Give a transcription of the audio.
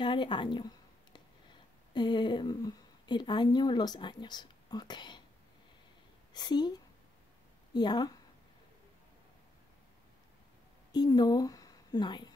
Jahre, año. El año, los años. Ok. Sí, ja. Y no, nein.